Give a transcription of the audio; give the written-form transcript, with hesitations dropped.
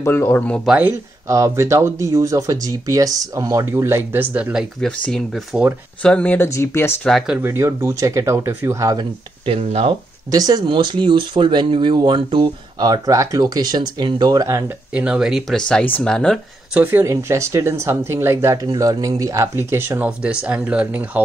Or mobile without the use of a GPS module like this that like we have seen before. So I made a GPS tracker video, do check it out if you haven't till now. This is mostly useful when you want to track locations indoor and in a very precise manner. So if you're interested in something like that, in learning the application of this and learning how